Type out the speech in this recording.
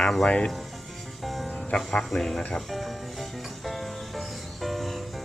ำไว้ สักพักหนึ่งนะครับ